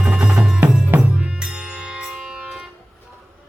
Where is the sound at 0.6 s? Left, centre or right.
Right.